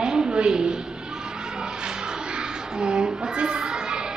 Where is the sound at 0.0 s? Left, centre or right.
Centre.